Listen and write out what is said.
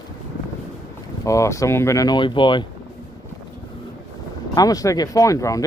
Oh, someone been a naughty boy. How much do they get fined round